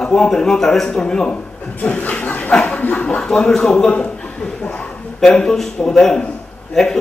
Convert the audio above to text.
Ακόμα περιμένω τα ρέστα των μηνών. Οκτώβριος το 80. Πέμπτος το 81. Έκτος.